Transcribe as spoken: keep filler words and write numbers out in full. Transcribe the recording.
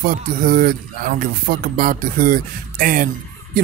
Fuck the hood. I don't give a fuck about the hood. And, you